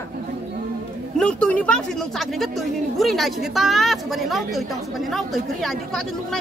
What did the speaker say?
Nwng twini bangsi nwng chakri khe twini guri naisidi ta, sobani nok twi tong, sobani nok twi kwrwi aidi ko agi nuknai.